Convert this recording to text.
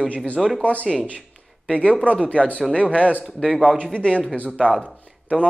O divisor e o quociente. Peguei o produto e adicionei o resto, deu igual ao dividendo o resultado. Então,